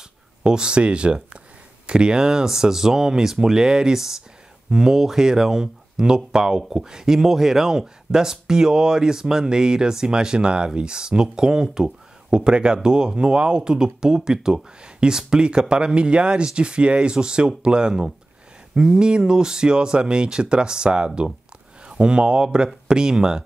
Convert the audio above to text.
Ou seja, crianças, homens, mulheres morrerão no palco e morrerão das piores maneiras imagináveis. No conto, o pregador, no alto do púlpito, explica para milhares de fiéis o seu plano, minuciosamente traçado. Uma obra-prima.